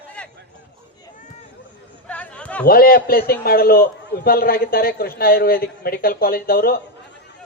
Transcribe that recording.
ಒಳ್ಳೆಯ ಪ್ಲೇಸಿಂಗ್ ಮಾಡಲು ವಿಫಲರಾಗಿದ್ದಾರೆ ಕೃಷ್ಣ ಆಯುರ್ವೇದಿಕ್ ಮೆಡಿಕಲ್ ಕಾಲೇಜ್ದವರು.